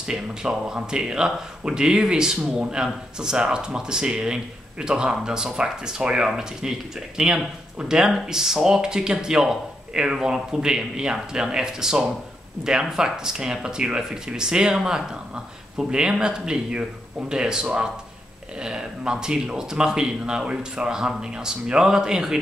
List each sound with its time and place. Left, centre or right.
0.0 s speech: centre